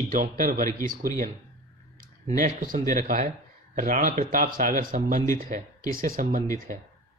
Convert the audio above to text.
Doctor Verghese Kurien. Next question दे रखा है, राणा प्रताप सागर संबंधित है, किससे संबंधित है?